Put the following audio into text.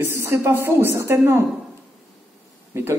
Et ce serait pas faux, certainement. Mais comme